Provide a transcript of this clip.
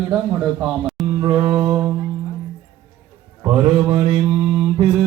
இடம் கொடுக்காமல் பரமனின் திரு.